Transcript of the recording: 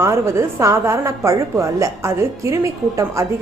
மாறுவது சாதாரண பழுப்பு அல்ல, அது கிருமி கூட்டம் அதிக.